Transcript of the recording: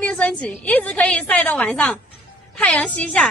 面升起，一直可以晒到晚上，太阳西下。